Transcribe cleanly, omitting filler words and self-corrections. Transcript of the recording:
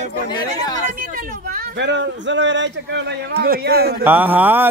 Pero solo hubiera hecho que lo llevaba y ya. Ajá.